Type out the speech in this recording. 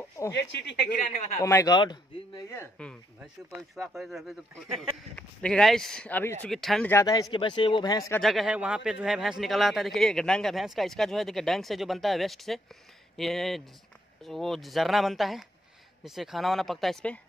ये चींटी है गिराने वाला। ओ my God. दिन में ये भैंस के पंचुआ करते रहबे तो। देखिए गाइस, अभी चूंकि ठंड ज़्यादा है इसकी वजह से वो भैंस का जगह है वहाँ पे जो है भैंस निकल आता है। देखिए ये डंग है भैंस का, इसका जो है देखिए डंग से जो बनता है वेस्ट से ये वो झरना बनता है जिससे खाना वाना पकता है इस पर।